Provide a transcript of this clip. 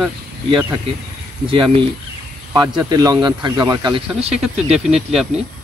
ইয়া থাকে যে আমি 5 জাতের লঙ্গান থাকবে আমার কালেকশানে, সেক্ষেত্রে ডেফিনেটলি আপনি